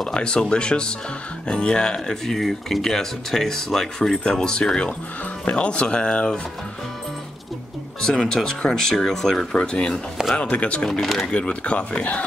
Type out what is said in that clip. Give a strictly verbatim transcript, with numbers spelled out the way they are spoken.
Isolicious, and yeah, if you can guess, it tastes like Fruity Pebbles cereal. They also have Cinnamon Toast Crunch cereal flavored protein, but I don't think that's going to be very good with the coffee.